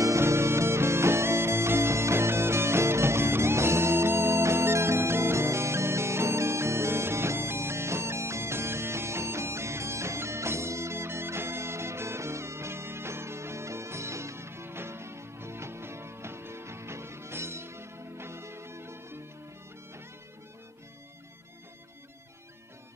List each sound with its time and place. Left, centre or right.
0.0 s music: right